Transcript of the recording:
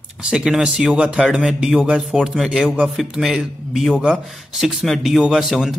Second में सी होगा, third में डी होगा, फोर्थ में ए होगा, फिफ्थ में बी होगा, सिक्स में डी होगा, सेवन्थ।